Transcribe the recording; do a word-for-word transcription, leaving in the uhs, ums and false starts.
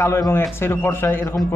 কালো এবং এক সাইডে ফর্সা, এরকম।